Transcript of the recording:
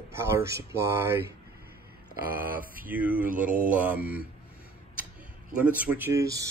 Power supply, a few little limit switches.